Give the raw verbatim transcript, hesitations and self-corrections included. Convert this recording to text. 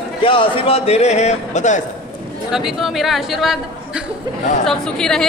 क्या आशीर्वाद दे रहे हैं, बताएं सर। सभी को मेरा आशीर्वाद, सब सुखी रहे।